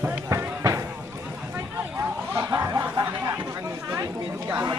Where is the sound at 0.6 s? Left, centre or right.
Right.